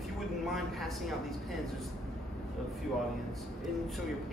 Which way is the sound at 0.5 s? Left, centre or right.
Centre.